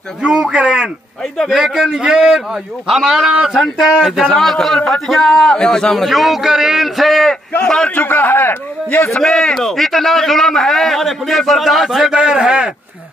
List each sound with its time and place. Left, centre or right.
0.2 s a man's voice: centre
4.2 s a man's voice: centre
6.0 s a man's voice: centre
7.6 s a man's voice: centre
7.9 s a man's voice: left
9.1 s a man's voice: centre